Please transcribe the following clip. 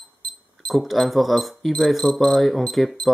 Guckt einfach auf eBay vorbei und gebt